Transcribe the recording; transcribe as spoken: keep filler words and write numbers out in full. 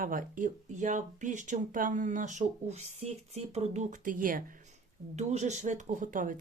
І я більш чим впевнена, що у всіх ці продукти є. Дуже швидко готується.